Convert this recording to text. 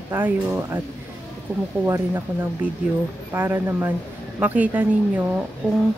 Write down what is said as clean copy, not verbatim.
Tayo at kumukuha rin ako ng video para naman makita ninyo kung